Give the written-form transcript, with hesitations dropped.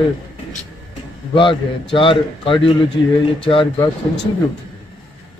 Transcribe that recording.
विभाग है, 4 कार्डियोलॉजी है, ये 4 विभाग सैंक्शन भी हो चुके हैं।